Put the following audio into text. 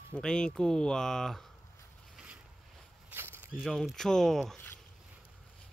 Nqi kuj zoo tshuaj.